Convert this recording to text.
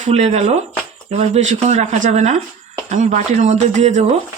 ফুলে গেল, এবার বেশিক্ষণ রাখা যাবে না, আমি বাটির মধ্যে দিয়ে দেবো।